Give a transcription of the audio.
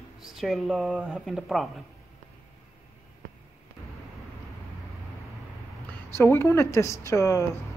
Still having the problem. So we're gonna test.